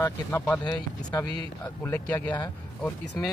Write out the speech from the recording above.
कितना पद है इसका भी उल्लेख किया गया है। और इसमें।